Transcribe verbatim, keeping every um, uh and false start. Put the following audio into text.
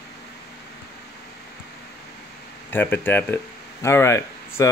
Tap it, tap it. All right. So.